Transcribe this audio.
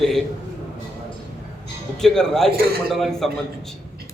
ముఖ్యంగా రాయికల్ మండలానికి సంబంధించి.